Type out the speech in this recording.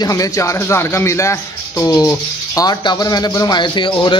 हमें 4000 का मिला है। तो 8 टावर मैंने बनवाए थे और।